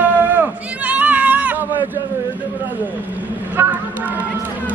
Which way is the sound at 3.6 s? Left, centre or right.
Right.